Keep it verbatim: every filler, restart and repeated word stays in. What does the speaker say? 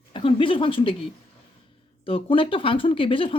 এখন বিজোড় ফাংশনটা কি? তো কোন একটা ফাংশনকে বেজোড়।